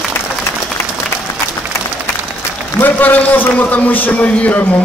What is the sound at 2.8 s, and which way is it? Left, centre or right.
A man's voice, left.